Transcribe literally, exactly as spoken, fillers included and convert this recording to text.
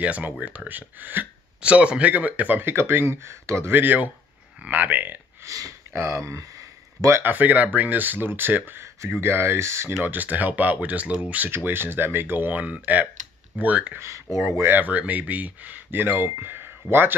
Yes, I'm a weird person. So if I'm hiccup, if I'm hiccuping throughout the video, my bad. Um, but I figured I'd bring this little tip for you guys, you know, just to help out with just little situations that may go on at work or wherever it may be. You know, watch